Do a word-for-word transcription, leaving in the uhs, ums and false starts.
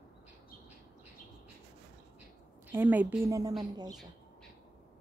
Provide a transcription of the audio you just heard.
Ay, may bee na naman, guys. Oh.